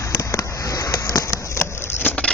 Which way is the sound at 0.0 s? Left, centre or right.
Left.